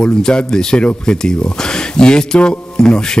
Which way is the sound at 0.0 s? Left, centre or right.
Centre.